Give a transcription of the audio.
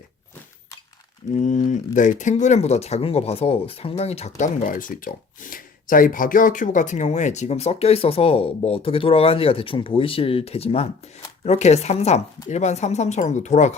네, 탱그램보다 작은 거 봐서 상당히 작다는 걸 알 수 있죠. 자, 이 바규아 큐브 같은 경우에 지금 섞여 있어서 뭐 어떻게 돌아가는지가 대충 보이실 테지만 이렇게 33, 일반 33처럼도 돌아가.